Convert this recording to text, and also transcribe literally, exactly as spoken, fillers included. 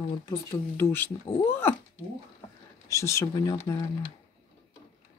Вот просто душно. О! Сейчас шибанет, наверное.